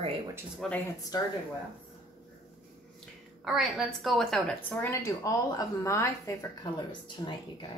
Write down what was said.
Which is what I had started with. All right, let's go without it. So we're gonna do all of my favorite colors tonight, you guys.